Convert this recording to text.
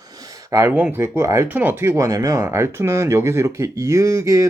R1 구했고요. R2는 어떻게 구하냐면 R2는 여기서 이렇게 이으게.